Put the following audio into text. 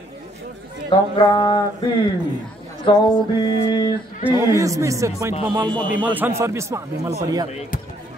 तङ्ग्राङ 20, 24 20। 24-20 set पोइन्टमा मलमा विमल छन् सर्भिसमा, विमल परियार।